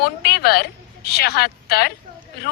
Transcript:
फोनपेवर 76.